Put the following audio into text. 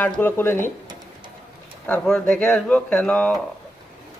নাটগুলো খুলে নিই, তারপরে দেখে আসবো কেন।